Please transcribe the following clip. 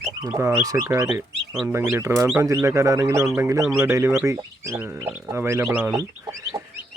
ഇപ്പോൾ ആവശ്യക്കാർ ഉണ്ടെങ്കിൽ, ട്രിവാൻഡ്രം ജില്ലക്കാരാരെങ്കിലും ഉണ്ടെങ്കിൽ നമ്മൾ ഡെലിവറി അവൈലബിളാണ്.